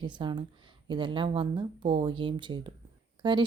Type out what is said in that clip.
ആണ്. ഇതെല്ലാം വന്ന് പോവുകയും ചെയ്തു. കാര്യം.